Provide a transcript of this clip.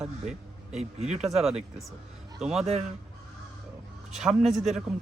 থাকবে এই ভিডিওটা যারা দেখতেছো, তোমাদের সামনে যদি এরকম।